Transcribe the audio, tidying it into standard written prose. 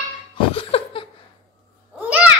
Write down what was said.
No.